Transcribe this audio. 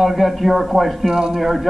I'll get to your question on the.